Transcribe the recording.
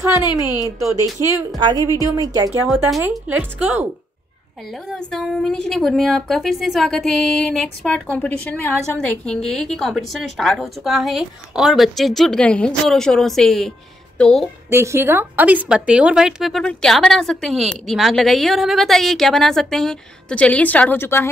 खाने में। तो देखिए आगे वीडियो में क्या क्या होता है, let's go. Hello दोस्तों, मिनी फूड में आपका फिर से स्वागत है। Next part competition में आज हम देखेंगे कि कंपटीशन स्टार्ट हो चुका है और बच्चे जुट गए हैं जोरों शोरों से। तो देखिएगा अब इस पत्ते और वाइट पेपर पर क्या बना सकते हैं, दिमाग लगाइए और हमें बताइए क्या बना सकते हैं। तो चलिए स्टार्ट हो चुका है।